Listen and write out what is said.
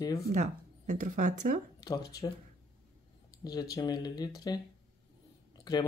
Da, pentru față. Toarce. 10 ml. Cremă.